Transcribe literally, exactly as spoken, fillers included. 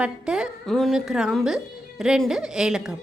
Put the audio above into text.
பட்டை, மூணு கிராம்பு, ரெண்டு ஏலக்காய்.